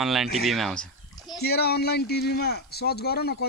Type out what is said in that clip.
Online टिभीमा आउँछ। केरा अनलाइन टिभीमा सर्च गर न।